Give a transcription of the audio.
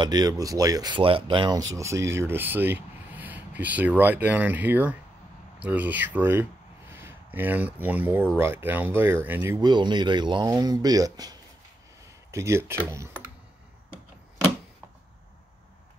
I did was lay it flat down so it's easier to see. If you see right down in here, there's a screw and one more right down there, and you will need a long bit to get to them.